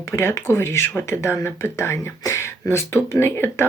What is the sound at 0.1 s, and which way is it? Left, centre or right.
Speech, left.